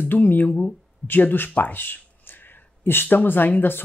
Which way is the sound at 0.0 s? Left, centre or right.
Left.